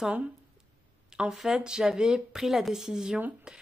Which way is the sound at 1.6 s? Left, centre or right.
Centre.